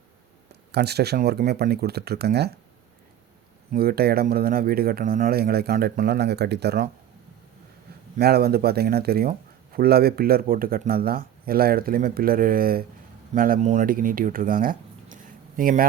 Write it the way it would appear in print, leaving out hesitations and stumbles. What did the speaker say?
Construction ஒர்க்குமே பண்ணி கொடுத்துட்ருக்கேங்க. உங்கள்கிட்ட இடம் இருந்ததுன்னா வீடு கட்டணுன்னாலும் எங்களை காண்டாக்ட் பண்ணலாம், நாங்கள் கட்டித்தர்றோம். மேலே வந்து பார்த்தீங்கன்னா தெரியும், ஃபுல்லாகவே பில்லர் போட்டு கட்டினது தான். எல்லா இடத்துலையுமே பில்லரு மேலே 3 அடிக்கு நீட்டி விட்ருக்காங்க. நீங்கள் மேலே.